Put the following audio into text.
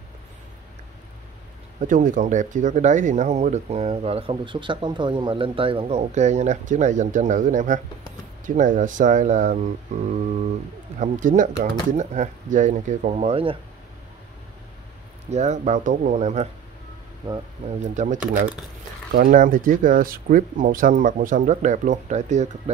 Nói chung thì còn đẹp, chỉ có cái đáy thì nó không có được gọi là không được xuất sắc lắm thôi, nhưng mà lên tay vẫn còn ok nha anh em. Chiếc này dành cho nữ anh em ha. Chiếc này là size là 29 á, còn 29 á ha. Dây này kia còn mới nha. Giá bao tốt luôn anh em ha. Đó, dành cho mấy chị nữ. Còn anh nam thì chiếc script màu xanh, mặt màu xanh rất đẹp luôn, trải tia cực đẹp.